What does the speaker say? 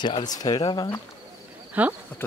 Hier alles Felder waren? Hä? Ob